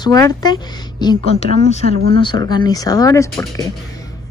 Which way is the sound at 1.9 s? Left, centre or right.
Right.